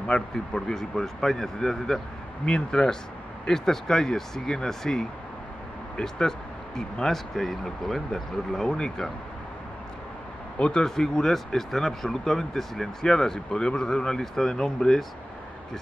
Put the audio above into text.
Mártir por Dios y por España, etcétera, etcétera. Mientras estas calles siguen así, estas y más que hay en Alcobendas, no es la única. Otras figuras están absolutamente silenciadas y podríamos hacer una lista de nombres que